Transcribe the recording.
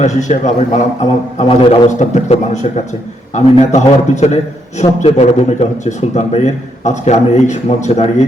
হিসেবে আমি আমাদের অবস্থান থাকতো মানুষের কাছে। আমি নেতা হওয়ার পিছনে সবচেয়ে বড় ভূমিকা হচ্ছে সুলতান ভাইয়ের। আজকে আমি এই মঞ্চে দাঁড়িয়ে।